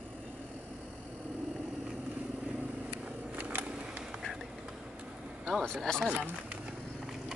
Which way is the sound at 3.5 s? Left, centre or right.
Right.